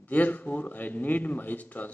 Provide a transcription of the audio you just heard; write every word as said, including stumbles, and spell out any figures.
Therefore, I need my.